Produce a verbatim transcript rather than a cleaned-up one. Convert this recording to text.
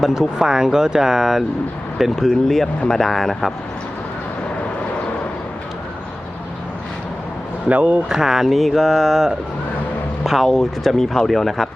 บรรทุกฟางก็จะเป็นพื้นเรียบธรรมดานะครับ แล้วคานนี้ก็ เพลาจะมีเพลาเดียวนะครับ